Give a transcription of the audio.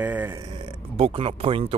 僕のポイント。